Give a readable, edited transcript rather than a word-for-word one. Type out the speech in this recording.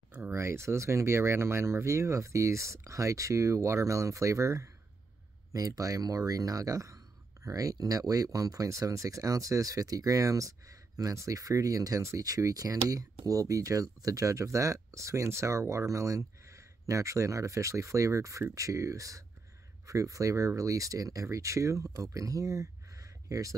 Alright, so this is going to be a random item review of these Hi-Chew watermelon flavor made by Morinaga. Alright, net weight 1.76 ounces, 50 grams. Immensely fruity, intensely chewy candy. We'll be the judge of that. Sweet and sour watermelon, naturally and artificially flavored fruit chews. Fruit flavor released in every chew. Open here. Here's the